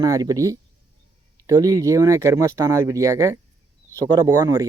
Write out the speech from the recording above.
அதிபதி தொழில் ஜீவன கர்மஸ்தானாதிபதியாக சுக்கிர பகவான் வருகிறார்.